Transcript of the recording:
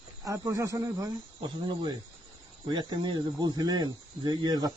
আর প্রশাসনের ভয়ে। প্রশাসনের বয়ে। ওই একটা মেয়ে যে বলছিলেন যে ইয়ের।